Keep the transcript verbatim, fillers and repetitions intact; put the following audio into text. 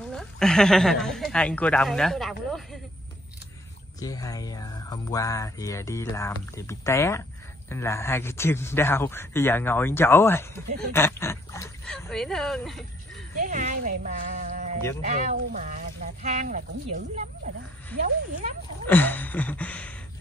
Hai con cua đồng nữa. Cua đồng luôn. Chế hai hôm qua thì đi làm thì bị té nên là hai cái chân đau, bây giờ ngồi ở chỗ rồi. Bị thương. Chế hai mày mà đau mà là than là cũng dữ lắm rồi đó, giấu dữ lắm rồi.